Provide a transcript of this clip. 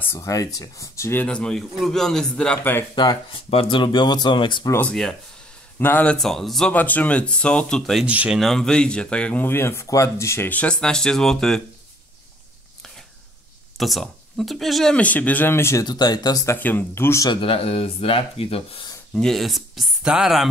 Słuchajcie, czyli jedna z moich ulubionych zdrapek, tak, bardzo lubię owocową eksplozję. No ale co, zobaczymy, co tutaj dzisiaj nam wyjdzie. Tak jak mówiłem, wkład dzisiaj 16 zł. To co? No to bierzemy się tutaj, to z taką duszę zdrapki, to nie, staram